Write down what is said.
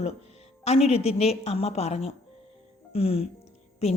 അനിരുദ്ധിന്റെ അമ്മ പറഞ്ഞു. പിന്നെ.